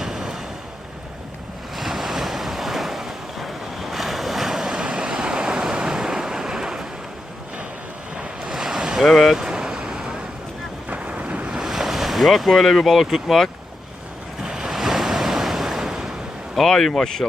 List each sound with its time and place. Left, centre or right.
0.0 s vehicle: centre
1.7 s waves: centre
4.7 s waves: right
8.1 s waves: right
8.5 s ocean: centre
9.0 s speech: centre
9.4 s vehicle: centre
10.8 s wind noise: right
11.5 s speech: centre
14.4 s waves: centre
16.6 s speech: centre